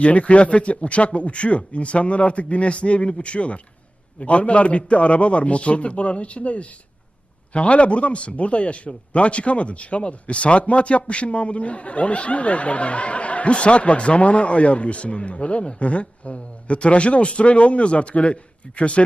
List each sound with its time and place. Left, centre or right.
0.0 s speech: left